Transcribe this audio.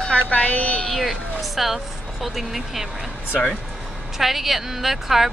Car by yourself holding the camera. Sorry? Try to get in the car.